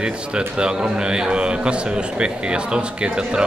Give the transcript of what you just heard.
Свидетельствует огромные кассовые успехи эстонские театра.